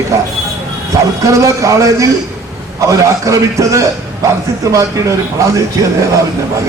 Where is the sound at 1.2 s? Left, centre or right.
Right.